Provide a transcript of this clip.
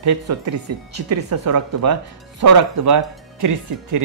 530 442 42 33.